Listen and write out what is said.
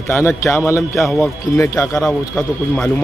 अचानक क्या मालूम क्या हुआ, किसने क्या करा, वो उसका तो कुछ मालूम।